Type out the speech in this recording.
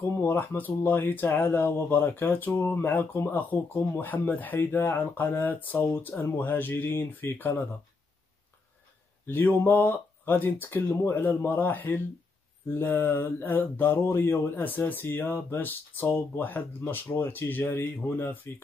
ورحمة الله تعالى وبركاته. معكم أخوكم محمد حيدة عن قناة صوت المهاجرين في كندا. اليوم غادي نتكلموا على المراحل الضرورية والأساسية باش تصوب واحد المشروع تجاري هنا في.